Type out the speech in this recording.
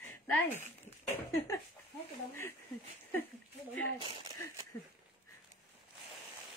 Đây. Hết cái đống. Hết đống này.